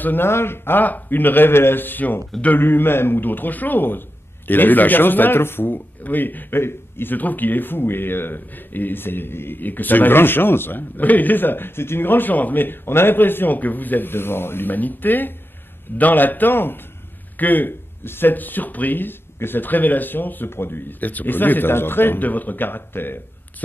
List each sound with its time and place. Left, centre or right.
0.0 s speech: left